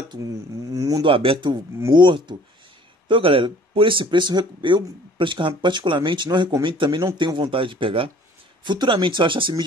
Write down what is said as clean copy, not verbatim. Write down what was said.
Um mundo aberto morto. Então, galera, por esse preço, eu particularmente não recomendo, também não tenho vontade de pegar. Futuramente, se eu achar esse mídia